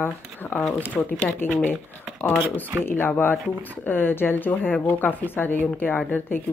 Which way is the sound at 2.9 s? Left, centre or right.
Left.